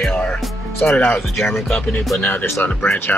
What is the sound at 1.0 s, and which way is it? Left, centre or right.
Speech, left.